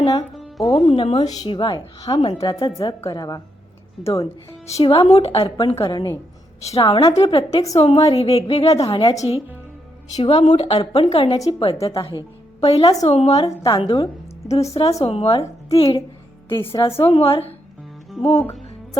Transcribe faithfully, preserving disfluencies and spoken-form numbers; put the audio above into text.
ओम नम शिवाय हा मंत्राचा जप करावा. दोन, शिवामूठ अर्पण करणे. श्रावणातील प्रत्येक सोमवारी वेगवेगळ्या धान्याची शिवामूठ अर्पण करण्याची पद्धत आहे. पहिला सोमवार तांदूळ, दुसरा सोमवार तीळ, तिसरा सोमवार मूग.